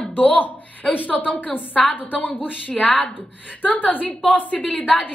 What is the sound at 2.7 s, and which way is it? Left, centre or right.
A woman's voice, left.